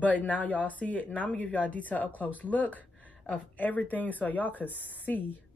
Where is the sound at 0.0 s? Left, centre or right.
Left.